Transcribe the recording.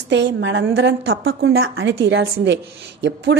మనందరం తప్పకుండా అని తీరాల్సిందే. ఎప్పుడు.